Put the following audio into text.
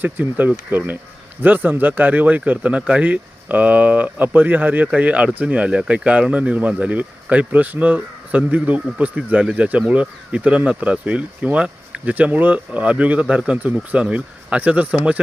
चिंता व्यक्त करू नये. जर समजा कार्यवाही करताना काही अपरिहार्य काही अडचणी आल्या, काही कारणं निर्माण झाली, काही प्रश्न संदिग्ध उपस्थित झाले ज्याच्यामुळं इतरांना त्रास होईल किंवा ज्याच्यामुळं अभियोग्यताधारकांचं नुकसान होईल, अशा जर समस्या.